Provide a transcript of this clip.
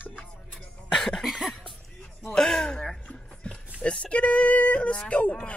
Let's get it. Let's go.